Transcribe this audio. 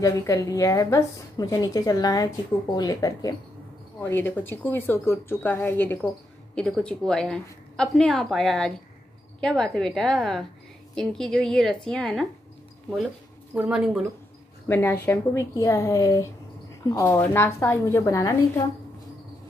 भी कर लिया है, बस मुझे नीचे चलना है चीकू को लेकर के। और ये देखो चीकू भी सो के उठ चुका है। ये देखो चीकू आया है, अपने आप आया आज। क्या बात है बेटा। इनकी जो ये रस्सियाँ हैं ना, बोलो गुड मॉर्निंग बोलो। मैंने आज शैम्पू भी किया है और नाश्ता आज मुझे बनाना नहीं था।